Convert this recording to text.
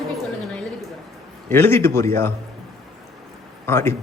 சொல்லுங்க, நான் எழுதிட்டு போறேன். எழுதிட்டு போறியா? ஆடி.